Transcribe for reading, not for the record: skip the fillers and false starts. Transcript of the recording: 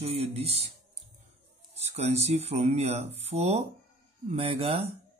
Show you this. As you can see from here, 4 mega.